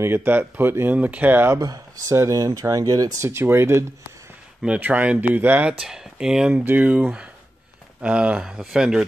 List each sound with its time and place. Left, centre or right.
0.0 s speech: right
0.9 s speech: right
1.6 s speech: right
2.0 s speech: right
3.3 s speech: right
4.7 s speech: right
5.7 s speech: centre
6.6 s speech: right
6.9 s speech: centre